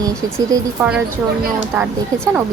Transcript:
এসেছি রেডি করার জন্য। তার দেখেছেন।